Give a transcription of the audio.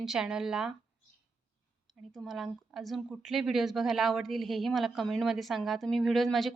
चॅनलला. आणि तुम्हाला अजून कुठले व्हिडिओज बघायला आवडतील हेही मला कमेंटमध्ये सांगा. तुम्ही व्हिडिओज माझे.